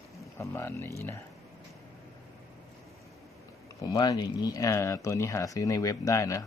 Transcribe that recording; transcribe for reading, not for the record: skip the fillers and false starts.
ประมาณนี้นะ ผมว่าอย่างนี้ตัวนี้หาซื้อในเว็บได้นะ